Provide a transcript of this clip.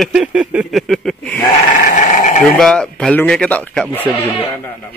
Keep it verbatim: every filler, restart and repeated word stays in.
Domba balungnya ketok gak musim di sini. Nah, nah, nah.